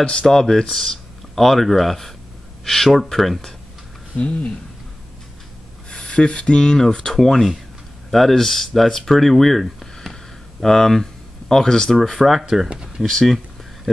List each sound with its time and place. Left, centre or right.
0.2 s speech: centre
1.4 s speech: centre
4.2 s speech: left
5.9 s speech: left
7.2 s speech: centre
9.3 s a sound: centre
10.6 s speech: centre
12.2 s speech: centre